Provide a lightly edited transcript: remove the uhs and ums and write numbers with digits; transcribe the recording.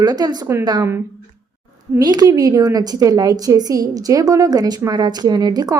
తెలుసుకుందాం. మీకు ఈ వీడియో నచ్చితే లైక్ చేసి జై బోలో గణేష్ మహారాజ్కి అనేది.